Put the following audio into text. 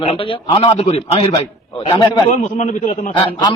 আমার নাম আব্দুল করিম, আমি হির ভাই। মুসলমানের ভিতরে। হ্যাঁ।